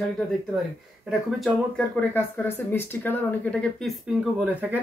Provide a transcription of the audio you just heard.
শাড়িটা দেখতে পারেন, এটা খুবই চমৎকার করে কাজ করা আছে, মিষ্টি কালার, অনেকে এটাকে পিস পিঙ্কও বলে থাকেন।